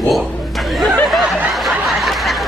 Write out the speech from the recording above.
What?